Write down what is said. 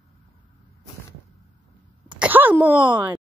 Come on!